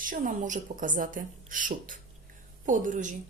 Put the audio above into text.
Що нам може показати Шут? Подорожі.